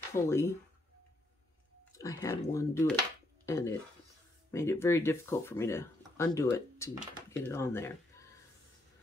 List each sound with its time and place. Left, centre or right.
0.1 s speech: centre
2.0 s speech: centre